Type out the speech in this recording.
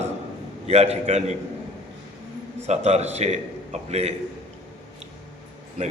या ठिकाणी सातारचे आपले.